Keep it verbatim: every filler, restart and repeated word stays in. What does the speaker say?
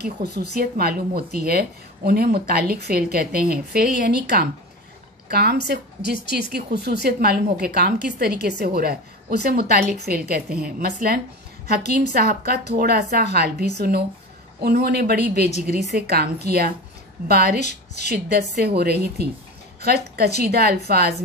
की खुसूसियत मालूम होती है, उन्हें मुताल्लिक फ़ेल कहते हैं। फ़ेल यानी काम, काम से जिस चीज़ की खुसूसियत मालूम हो के काम किस तरीके से हो रहा है, उसे मुताल्लिक फ़ेल कहते हैं। मसलन, हकीम साहब का थोड़ा सा हाल भी सुनो, उन्होंने बड़ी बेजिगरी से काम किया, बारिश शिद्दत से हो रही थी। ख़त कशीदा अल्फाज।